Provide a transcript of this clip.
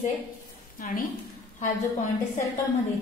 आणि हा जो पॉइंट आहे सर्कलमध्ये.